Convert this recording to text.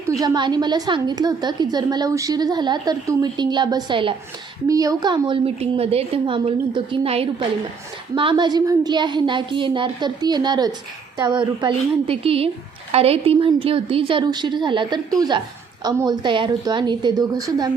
तुझ्या माने मला सांगितलं होतं की जर मला उशीर झाला तर तू मीटिंगला बसायला, मी येऊ का अमोल मीटिंगमध्ये? तेव्हा अमोल म्हणतो की नाही रुपाली, मा माझी म्हटली आहे ना की येणार तर ती येणारच. त्यावर रुपाली म्हणते की अरे ती म्हटली होती जर उशीर झाला तर तू जा. अमोल तयार होतो आणि ते दोघंसुद्धा.